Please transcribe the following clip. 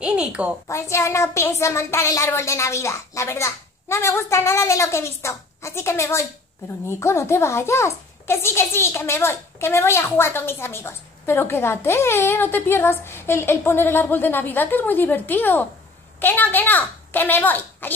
Y Nico. Pues yo no pienso montar el árbol de Navidad, la verdad. No me gusta nada de lo que he visto, así que me voy. Pero Nico, no te vayas. Que sí, que sí, que me voy a jugar con mis amigos. Pero quédate, ¿eh? No te pierdas el poner el árbol de Navidad, que es muy divertido. Que no, que no, que me voy. Adiós.